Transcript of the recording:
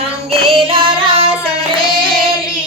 રંગીલા રાસ.